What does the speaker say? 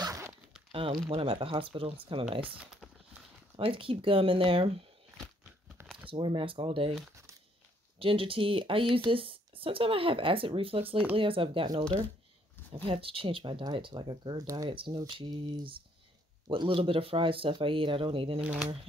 When I'm at the hospital, it's kind of nice. I like to keep gum in there. Just wear a mask all day. Ginger tea. I use this. Sometimes I have acid reflux lately as I've gotten older. I've had to change my diet to like a GERD diet, so no cheese. What little bit of fried stuff I eat, I don't eat anymore.